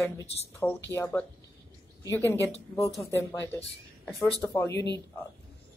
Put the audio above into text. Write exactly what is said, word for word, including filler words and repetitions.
Which is Palkia, but you can get both of them by this. And first of all, you need uh,